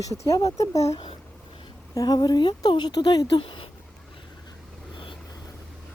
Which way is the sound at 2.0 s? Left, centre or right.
Left.